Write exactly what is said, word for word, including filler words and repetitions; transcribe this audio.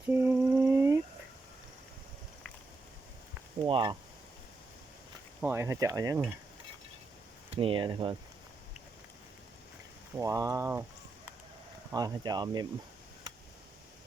จี๊บ ว้าว หอยเขาเจ้ายัง นี่นะทุกคน ว้าว หอยเขาเจ้าเอาเม็ม